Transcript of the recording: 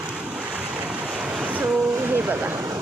So हे बघा.